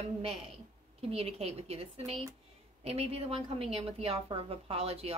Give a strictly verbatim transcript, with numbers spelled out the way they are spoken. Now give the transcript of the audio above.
May communicate with you. This may, they may be the one coming in with the offer of apology.